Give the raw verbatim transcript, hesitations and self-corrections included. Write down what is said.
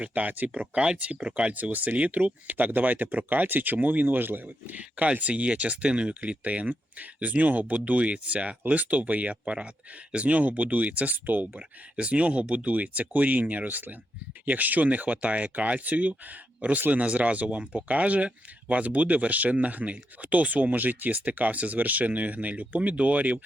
Про кальцій, про кальцієву селітру. Так, давайте про кальцій, чому він важливий. Кальцій є частиною клітин, з нього будується листовий апарат, з нього будується стовбур, з нього будується коріння рослин. Якщо не вистачає кальцію, рослина зразу вам покаже, у вас буде вершинна гниль. Хто в своєму житті стикався з вершинною гниллю помідорів,